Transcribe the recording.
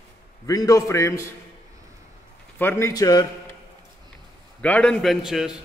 Window frames, furniture, garden benches.